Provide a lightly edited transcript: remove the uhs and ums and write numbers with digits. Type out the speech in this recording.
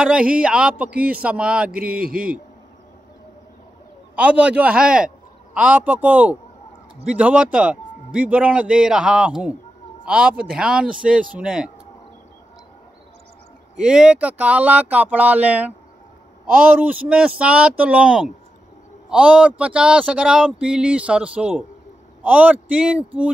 रही आपकी सामग्री ही। अब जो है आपको विधिवत विवरण दे रहा हूँ, आप ध्यान से सुने। एक काला कपड़ा लें और उसमें 7 लौंग और 50 ग्राम पीली सरसों और 3।